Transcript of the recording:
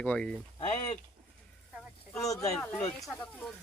Close जाईल, close.